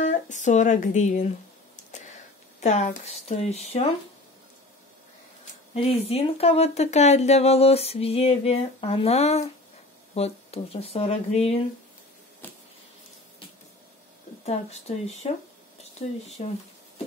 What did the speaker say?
40 гривен. Так, что еще? Резинка вот такая для волос в Еве. Она вот тоже 40 гривен. Так, что еще? Что еще?